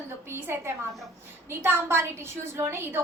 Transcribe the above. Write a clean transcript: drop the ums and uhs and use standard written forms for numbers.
Piece అయితే మాత్రం Nita Ambani tissues లోనే ఇది.